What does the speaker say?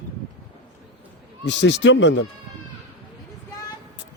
Bir şey istiyor musun benden?